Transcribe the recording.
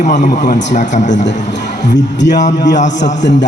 നമുക്ക് മനസ്സിലാക്കാൻ എന്ത്? വിദ്യാഭ്യാസത്തിന്റെ.